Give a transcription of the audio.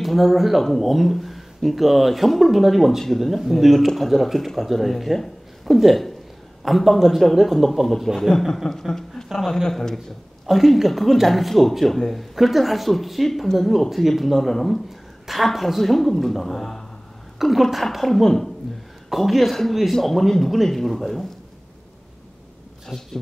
분할을 하려고 그러니까 현물 분할이 원칙이거든요. 근데 이쪽 가져라 저쪽 가져라 이렇게. 근데 안방 가지라 그래, 건너방 가지라 그래요. 사람마다 생각이 다르겠죠. 아, 그러니까 그건 자를 수가 없죠. 네. 그럴 때는 할 수 없이 판사님이 어떻게 분할을 하면 다 팔아서 현금으로 나눠요. 그럼 그걸 다 팔으면 거기에 살고 계신 어머니 누구네 집으로 가요? 자식.